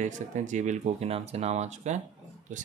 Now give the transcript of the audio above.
देख सकते हैं JBL गो के नाम से नाम आ चुका है। तो।